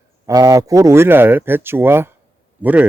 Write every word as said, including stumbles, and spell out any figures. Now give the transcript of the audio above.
아, 구월 오일 날 배추와 무를.